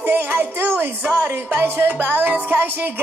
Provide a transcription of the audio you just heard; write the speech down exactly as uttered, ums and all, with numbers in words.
Thing I do exotic. ไปช่วย balance cash.